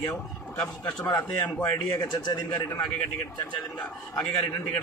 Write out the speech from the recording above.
गया हूँ। कब कस्टमर आते हैं, हमको आइडिया है कि 6-6 दिन का रिटर्न आगे का टिकट, 4-4 दिन का आगे का रिटर्न टिकट।